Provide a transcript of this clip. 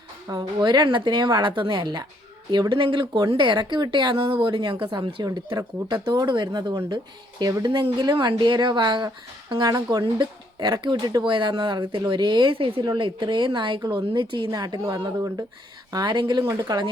ഒരെണ്ണത്തിനെയും വളർത്തുന്നതല്ല, എവിടുന്നെങ്കിലും കൊണ്ട് ഇറക്കി വിട്ടയാന്നോന്ന് പോലും ഞങ്ങൾക്ക് സംശയമുണ്ട്. ഇത്ര കൂട്ടത്തോട് വരുന്നത് കൊണ്ട് എവിടുന്നെങ്കിലും വണ്ടിയേരോ എങ്ങാനും കൊണ്ട് ഇറക്കി വിട്ടിട്ട് പോയതാണെന്ന് അറിയത്തില്ല. ഒരേ സൈസിലുള്ള ഇത്രയും നായ്ക്കൾ ഒന്നിച്ച് ഈ നാട്ടിൽ വന്നതുകൊണ്ട് ആരെങ്കിലും കൊണ്ട് കളഞ്ഞ.